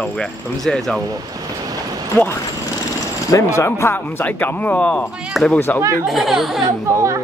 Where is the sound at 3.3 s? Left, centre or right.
Left; by 5.0 s centre.